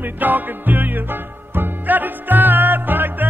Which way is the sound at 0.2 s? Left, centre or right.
Right.